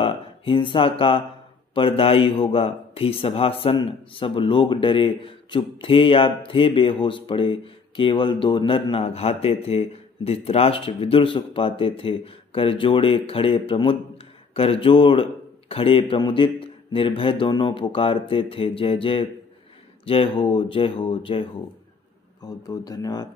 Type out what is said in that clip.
हिंसा का परदाई होगा। थी सभा सन्न, सब लोग डरे, चुप थे या थे बेहोश पड़े। केवल दो नर ना घाते थे, धृतराष्ट्र विदुर सुख पाते थे। कर जोड़ खड़े प्रमुदित, निर्भय दोनों पुकारते थे। जय जय जय हो, जय हो, जय हो। बहुत बहुत धन्यवाद।